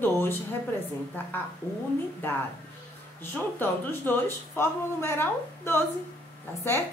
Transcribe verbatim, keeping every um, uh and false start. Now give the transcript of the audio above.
dois representa a unidade. Juntando os dois, forma o numeral doze, tá certo?